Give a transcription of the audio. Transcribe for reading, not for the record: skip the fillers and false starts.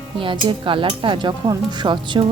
পেঁয়াজের কালারটা যখন স্বচ্ছ।